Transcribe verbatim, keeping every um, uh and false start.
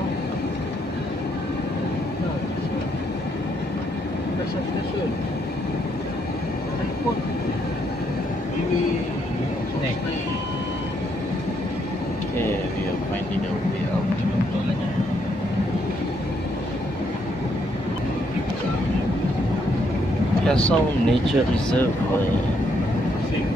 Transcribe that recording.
Okay, we are finding our way out. Piasau Nature Reserve. Uh,